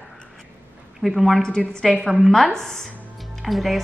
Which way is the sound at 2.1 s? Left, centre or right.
Centre.